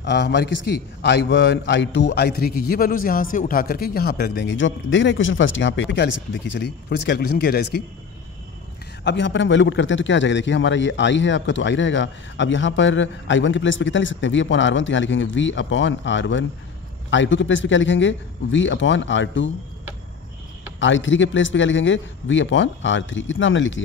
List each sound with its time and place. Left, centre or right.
0.0 s a man's voice: left
9.0 s a man's voice: left
20.8 s a man's voice: left